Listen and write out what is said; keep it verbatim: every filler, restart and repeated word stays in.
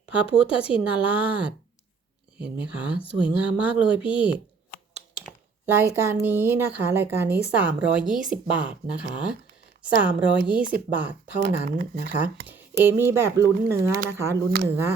พระพุทธชินราช เห็นไหมคะ สวยงามมากเลยพี่ รายการนี้นะคะ รายการนี้ สามร้อยยี่สิบ บาทนะคะ สามร้อยยี่สิบ บาทเท่านั้นนะคะ เอมีแบบลุ้นเนื้อนะคะ ลุ้นเนื้อ